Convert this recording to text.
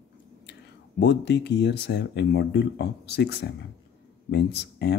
Both the gears have a module of 6 mm, means M.